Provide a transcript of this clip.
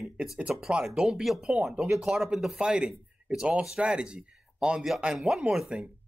It's a product. Don't be a pawn. Don't get caught up in the fighting. It's all strategy. And one more thing.